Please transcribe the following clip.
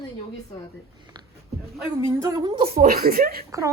여기 있어야 돼. 아, 이거 민정이 혼자 써야지. 그럼.